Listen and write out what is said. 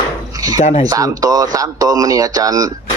อาจารย์ให้ สามตัว สามตัวมื้อนี้อาจารย์